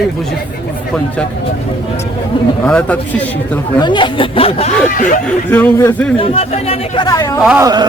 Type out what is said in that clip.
Buzi w policzek. Ale tak przyścij trochę. No nie. Żeby uwierzyli. Marzenia nie karają. A,